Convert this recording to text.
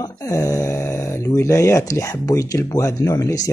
الولايات اللي حبوا يجلبوا هذا النوع من.